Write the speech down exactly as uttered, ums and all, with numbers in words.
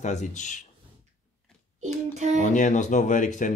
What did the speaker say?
Nastasic. Inter. O nie, no znowu Eriksen.